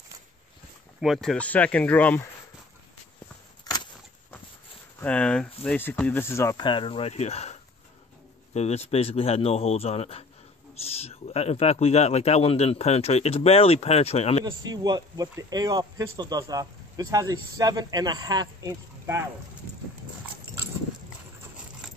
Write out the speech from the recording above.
Went to the second drum. And basically this is our pattern right here. It's basically had no holes on it. So, in fact, we got, like, that one didn't penetrate. It's barely penetrating. I'm gonna see what the AR pistol does now. This has a 7.5 inch barrel.